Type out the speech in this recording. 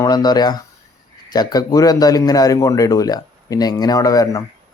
നമ്മളെന്താ പറയുക, ചക്കക്കുരു എന്തായാലും ഇങ്ങനെ ആരും കൊണ്ടിടൂല, പിന്നെ എങ്ങനെ അവിടെ വരണം.